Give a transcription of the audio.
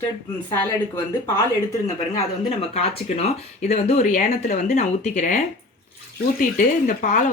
சாலடுக்கு வந்து பால் எடுத்துருந்த பாருங்க, அதை வந்து நம்ம காய்ச்சிக்கணும். இதை வந்து ஒரு ஏனத்தில் வந்து நான் ஊற்றிக்கிறேன். ஊற்றிட்டு இந்த பாலை